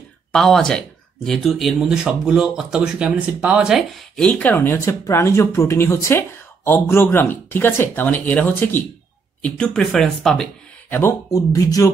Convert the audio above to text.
পাওয়া যায়, যেহেতু এর মধ্যে সবগুলো অত্যাবশ্যক অ্যামিনো অ্যাসিড পাওয়া যায়, এই কারণে হচ্ছে প্রাণীজ প্রোটিনই হচ্ছে অগ্রগামী, ঠিক আছে? তার মানে এরা হচ্ছে কি একটু প্রেফারেন্স পাবে এবং উদ্ভিজ্জ।